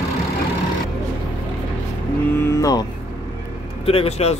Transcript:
No. Któregoś razu.